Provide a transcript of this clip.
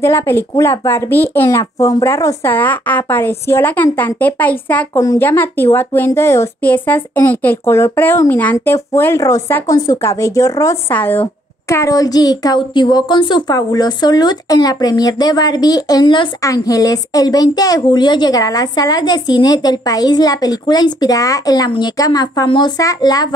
De la película Barbie en la alfombra rosada apareció la cantante paisa con un llamativo atuendo de dos piezas en el que el color predominante fue el rosa con su cabello rosado. Karol G cautivó con su fabuloso look en la premiere de Barbie en Los Ángeles. El 20 de julio llegará a las salas de cine del país la película inspirada en la muñeca más famosa, la